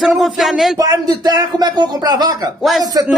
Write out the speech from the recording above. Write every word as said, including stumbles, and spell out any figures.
Você não confia nele? Um palmo de terra, como é que eu vou comprar vaca? Ué, você.